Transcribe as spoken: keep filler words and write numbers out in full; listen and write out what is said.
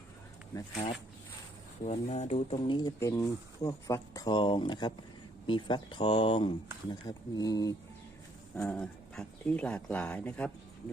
นะครับ ส่วนมาดูตรงนี้จะเป็นพวกฟักทองนะครับ มีฟักทองนะครับ มี ผักที่หลากหลายนะครับ